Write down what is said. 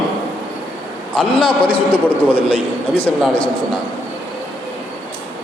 அல்லாஹ் பரிசுத்தப்படுத்துவதில்லை. நபி ஸல்லல்லாஹு அலைஹி வஸல்லம் சொன்னாங்க.